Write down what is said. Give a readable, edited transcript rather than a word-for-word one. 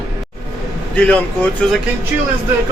Ділянку оцю закінчили з.